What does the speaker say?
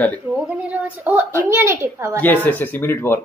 రోగ నిరోధక, ఓ, immunity power. Yes, immunity power.